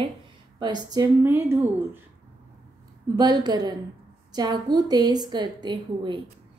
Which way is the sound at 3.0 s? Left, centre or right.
Centre.